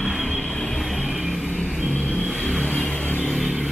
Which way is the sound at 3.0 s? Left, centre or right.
Left.